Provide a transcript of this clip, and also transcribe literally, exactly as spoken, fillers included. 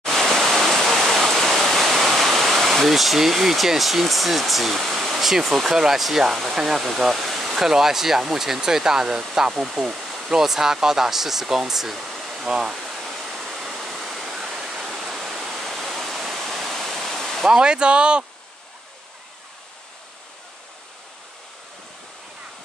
旅行遇见新自己，幸福克罗埃西亚。来看一下整个克罗埃西亚目前最大的大瀑布，落差高达四十公尺，哇！往回走。